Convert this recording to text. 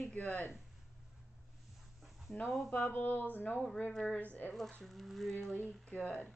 Good. No bubbles, no rivers. It looks really good.